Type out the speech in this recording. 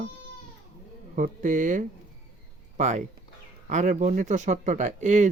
হতে পাই। আর বর্ণিত শর্তটা এই।